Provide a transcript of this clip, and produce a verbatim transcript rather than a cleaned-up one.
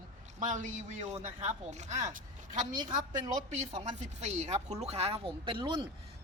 มารีวิวนะครับผมอ่ะคันนี้ครับเป็นรถปี สองพันสิบสี่ ครับคุณลูกค้าครับผมเป็นรุ่น